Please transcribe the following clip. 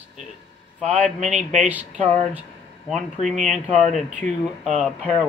5 mini base cards, 1 premium card, and 2 parallel.